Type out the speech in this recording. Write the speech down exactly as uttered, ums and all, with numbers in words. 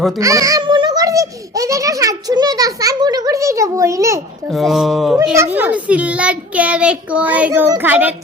তুই মনে আমি মনে করছি এই যেটা সাত শূন্য দশ, আমি মনে করছি এটা বই নে। ও। এমন সিল্লাট কেরে কয় গো খাড়ে।